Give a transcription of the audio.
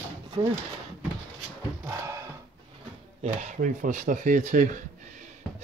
Through. Yeah, room full of stuff here too.